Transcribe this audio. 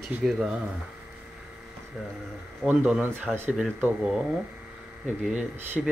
기계가 온도는 41도고 여기 10.